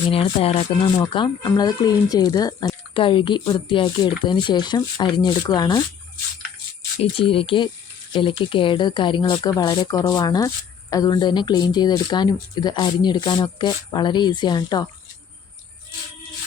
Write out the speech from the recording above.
എങ്ങനെയാണ് തയ്യാറാക്കുന്നത് നോക്കാം. നമ്മളത് ക്ലീൻ ചെയ്ത് കഴുകി വൃത്തിയാക്കി എടുത്തതിന് ശേഷം അരിഞ്ഞെടുക്കുകയാണ്. ഈ ചീരയ്ക്ക് ഇലയ്ക്ക് കേട് കാര്യങ്ങളൊക്കെ വളരെ കുറവാണ്. അതുകൊണ്ട് തന്നെ ക്ലീൻ ചെയ്തെടുക്കാനും ഇത് അരിഞ്ഞെടുക്കാനൊക്കെ വളരെ ഈസിയാണ് കേട്ടോ.